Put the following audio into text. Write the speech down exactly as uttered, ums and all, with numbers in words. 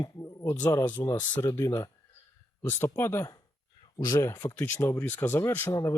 От зараз у нас середина листопада, вже фактично обрізка завершена на.